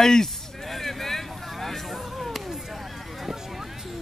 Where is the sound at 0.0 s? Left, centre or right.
Centre.